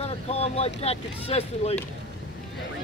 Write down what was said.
Better call them like that consistently.